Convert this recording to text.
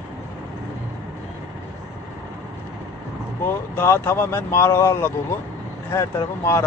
Bu dağ tamamen mağaralarla dolu. Her tarafı mağara.